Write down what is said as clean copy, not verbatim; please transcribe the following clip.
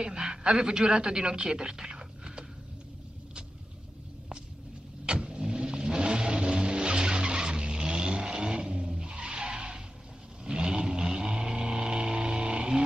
Ma avevo giurato di non chiedertelo.